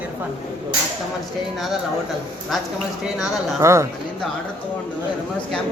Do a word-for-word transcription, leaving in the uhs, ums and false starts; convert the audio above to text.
Irfan, Raj Kamal stay in ಆದಲ್ಲ, hotel Raj Kamal stay in ಆದಲ್ಲ. ಹಾ. ಅಲ್ಲಿಂದ order ತಗೊಂಡು ಸ್ಕ್ಯಾಮ್.